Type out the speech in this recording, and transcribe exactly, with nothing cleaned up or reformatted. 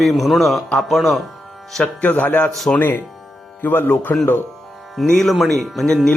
म्हणून आपण शक्य झाल्यास सोने किंवा लोखंड, नीलमणी म्हणजे नील.